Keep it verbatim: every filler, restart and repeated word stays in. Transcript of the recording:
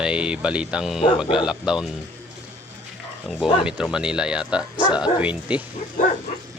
May balitang magla-lockdown ang buong Metro Manila yata sa twenty.